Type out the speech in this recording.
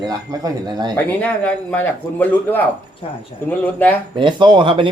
เลยนะไม่ค่อยเห็นอะไรนะ ใบนี้น่าจะมาจากคุณวรุษหรือเปล่า ใช่ใช่ คุณวรุษนะ เบเนโซ่ครับอันนี้